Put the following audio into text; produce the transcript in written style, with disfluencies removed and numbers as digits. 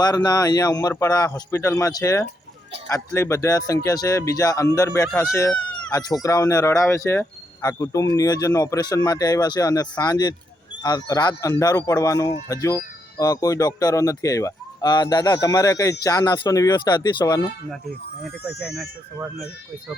સવારના અહીંયા ઉમરપાડા હોસ્પિટલમાં છે. આટલી બધા સંખ્યા છે, બીજા અંદર બેઠા છે. આ છોકરાઓને રડાવે છે. આ કુટુંબ નિયોજન ઓપરેશન માટે આવ્યા છે અને સાંજે આ રાત અંધારું પડવાનું, હજુ કોઈ ડૉક્ટરો નથી આવ્યા. દાદા, તમારે કંઈ ચા નાસ્તોની વ્યવસ્થા હતી સવારનું? નથી. અહીંયાથી કોઈ ચાય નાસ્તો સવારનો કોઈ.